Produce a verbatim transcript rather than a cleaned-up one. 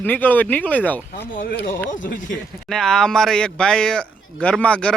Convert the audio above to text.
નીકળવું હોય તો નીકળી જાઓ. અને આ અમારે એક ભાઈ ગરમા ગરમ.